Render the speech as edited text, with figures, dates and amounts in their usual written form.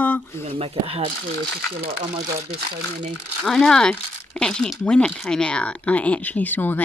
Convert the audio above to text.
I'm going to make it hard for you because you're like, oh my god, there's so many. I know. Actually, when it came out, I actually saw that.